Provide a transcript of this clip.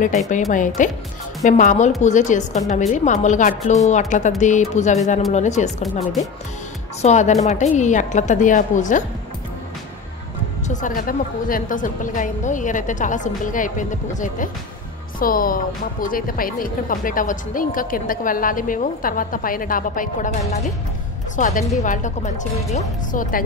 అయిపోయాయి. అయితే మేము మామూలు పూజ చేసుకుంటున్నాం. ఇది మామూలుగా అట్ల తద్ది పూజా విధానంలోనే చేసుకుంటున్నాం ఇది. సో అదనమాట ఈ అట్ల తదియ పూజ. చూసారు కదా మా పూజ ఎంతో సింపుల్గా అయిందో. ఇయర్ అయితే చాలా సింపుల్గా అయిపోయింది పూజ అయితే. సో మా పూజ అయితే పైన ఇక్కడ కంప్లీట్ అవ్వచ్చింది. ఇంకా కిందకి వెళ్ళాలి మేము, తర్వాత పైన డాబా పైకి కూడా వెళ్ళాలి. సో అదండి వాళ్ళ ఒక మంచి video. So thank.